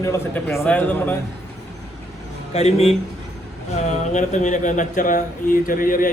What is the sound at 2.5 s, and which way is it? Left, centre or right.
Speech, left.